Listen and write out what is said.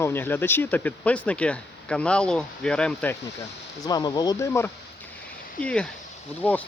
Шановні глядачі та підписники каналу VRM Техніка. З вами Володимир. І в двох